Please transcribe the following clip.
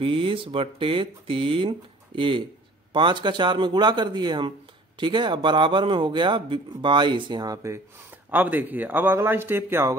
20/3 ए, 5 का 4 में गुणा कर दिए हम, ठीक है। अब बराबर में हो गया 22 यहाँ पे। अब देखिए अब अगला स्टेप क्या होगा।